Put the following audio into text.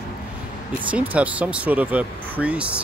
It seems to have some sort of a pre.